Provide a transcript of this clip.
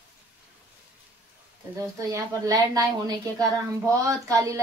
तो दोस्तों यहाँ पर लाइट नहीं होने के कारण हम बहुत काली।